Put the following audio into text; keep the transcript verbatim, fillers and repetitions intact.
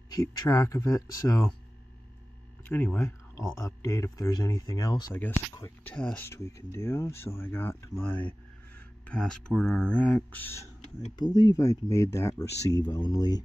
Keep track of it. So anyway, I'll update if there's anything else. I guess a quick test we can do. So I got my Passport R X. I believe I made that receive only.